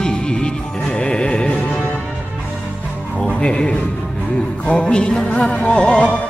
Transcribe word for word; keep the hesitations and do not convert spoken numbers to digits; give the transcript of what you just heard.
て吠える小港。